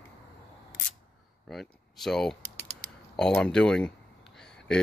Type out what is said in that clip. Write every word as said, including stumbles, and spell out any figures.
Right? So all I'm doing